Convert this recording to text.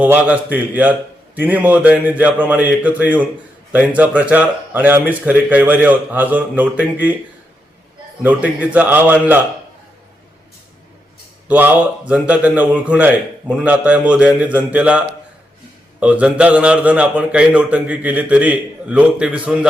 वाघ असतील, या तिन्ही महोदयांनी ज्याप्रमाणे एकत्र येऊन त्यांचा प्रचार आणि आम्हीच खरे कैवारी आहोत हा जो नौटंकीचा आव आणला, तो आव जनता त्यांना ओळखून आहे. म्हणून आता या महोदयांनी जनतेला, जनता जनार्दन आपण काही नौटंकी केली तरी लोक ते विसरून.